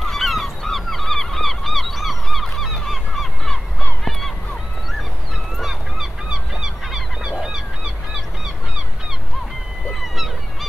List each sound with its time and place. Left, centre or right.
0.0 s goose: centre
3.8 s honk: centre
5.6 s goose: centre
7.4 s honk: centre
10.0 s honk: centre